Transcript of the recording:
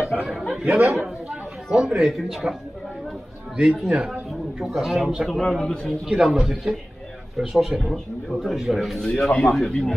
Ya da komple etini çıkar. Zeytinyağı, çok az sarımsakla, iki damla sirke, böyle sos yapalım. Batırır güzel. Tamam.